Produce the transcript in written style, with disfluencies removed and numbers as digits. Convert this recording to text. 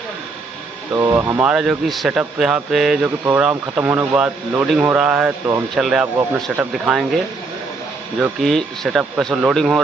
तो हमारा जो कि सेटअप यहाँ पे जो कि प्रोग्राम ख़त्म होने के बाद लोडिंग हो रहा है, तो हम चल रहे हैं आपको अपना सेटअप दिखाएंगे, जो कि सेटअप कैसे लोडिंग हो।